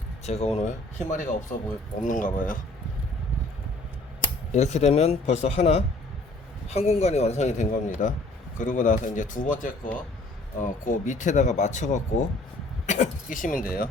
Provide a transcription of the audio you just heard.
제가 오늘 희마리가 없는가 봐요. 이렇게 되면 벌써 한 공간이 완성이 된 겁니다. 그러고 나서 이제 두 번째 거, 그 밑에다가 맞춰 갖고 끼시면 돼요.